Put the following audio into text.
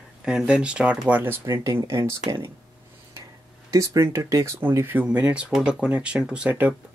And then start wireless printing and scanning. This printer takes only few minutes for the connection to set up.